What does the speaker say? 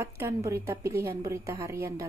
Dapatkan berita pilihan Berita Harian.